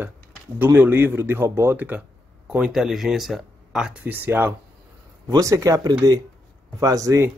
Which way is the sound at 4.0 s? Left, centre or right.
Right.